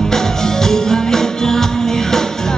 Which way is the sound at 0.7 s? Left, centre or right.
Centre.